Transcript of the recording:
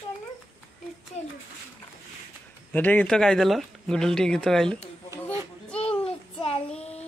ଟିକେ ଗୀତ ଗାଇଦେଲ ଗୁଡୁଲ, ଟିକେ ଗୀତ ଗାଇଲୁ। ଲୁଚି ଲୁଚାଲି।